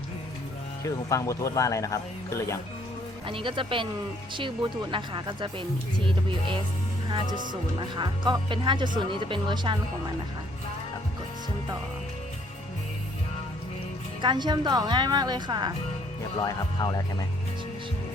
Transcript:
ชื่อหูฟังบลูทูธว่าอะไรนะครับ ขึ้นหรือยัง อันนี้ก็จะเป็นชื่อบลูทูธนะคะ ก็จะเป็น TWS 5.0 นะคะ ก็เป็น 5.0 นี้จะเป็นเวอร์ชันของมันนะคะ กดเชื่อมต่อ การเชื่อมต่อง่ายมากเลยค่ะ เรียบร้อยครับ เข้าแล้วใช่ไหม ใช่